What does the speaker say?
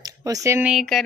Usemi.